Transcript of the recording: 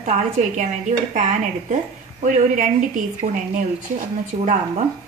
താളിച്ച് വയ്ക്കാൻ വേണ്ടി ഒരു പാൻ എടുത്ത് ഒരു 2 ടീസ്പൂൺ എണ്ണ ഒഴിച്ച് അതൊന്ന് ചൂടാകുമ്പം.